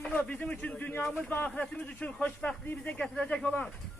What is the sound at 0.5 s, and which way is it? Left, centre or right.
Music, left.